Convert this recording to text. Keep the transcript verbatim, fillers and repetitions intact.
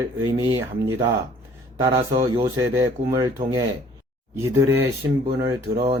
의미합니다. 따라서 요셉의 꿈을 통해 이들의 신분을 드러.